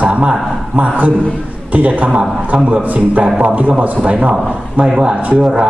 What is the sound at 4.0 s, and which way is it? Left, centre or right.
Speech, right.